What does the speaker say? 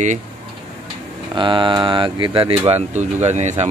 Kita dibantu juga nih sama.